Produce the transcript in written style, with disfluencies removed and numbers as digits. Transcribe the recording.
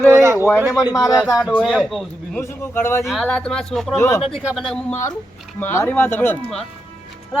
ઓયને મન માર્યા તા ડોહે. એમ કહું છું બીજું. હું શું કહું કડવાજી? હાલ આ તમારો છોકરો જો. મને નથી ખબર ને હું મારું. મારી વાત સાંભળો. મારું.